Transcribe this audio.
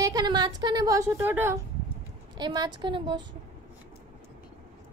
এখানে মাঝখানে বসো টোটো, এই মাঝখানে বসো।